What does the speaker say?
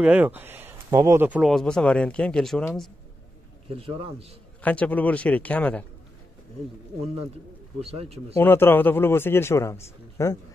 Yo'q. Mabodo puli oz bo'lsa, variantga ham kelishaveramizmi? Kelishaveramiz. Qancha puli bo'lishi kerak kamida? Endi 10dan bo'lsa ichimiz. 10 atrofida puli bo'lsa kelishaveramiz. Ha?